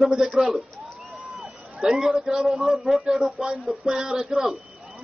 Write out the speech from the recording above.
9 ఎకరాలు, తంగేడు గ్రామంలో 107.36 ఎకరాలు.